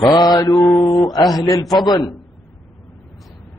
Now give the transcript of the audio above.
قالوا أهل الفضل.